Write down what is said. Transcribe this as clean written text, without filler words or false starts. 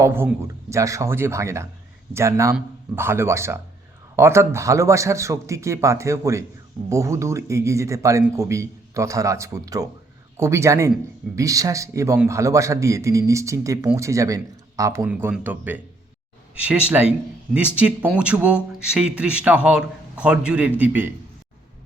অভঙ্গুর, যা সহজে ভাঙে না, যার নাম ভালোবাসা। অর্থাৎ ভালোবাসার শক্তিকে পাথেয় করে বহুদূর এগিয়ে যেতে পারেন কবি তথা রাজপুত্র। কবি জানেন, বিশ্বাস এবং ভালোবাসা দিয়ে তিনি নিশ্চিন্তে পৌঁছে যাবেন আপন গন্তব্যে। শেষ লাইন, নিশ্চিত পৌঁছব সেই তৃষ্ণাহর খরজুরের দ্বীপে।